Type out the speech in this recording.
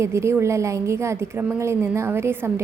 എതിരെയുള്ള ലൈംഗിക അതിക്രമങ്ങളിൽ നിന്ന് അവരെ.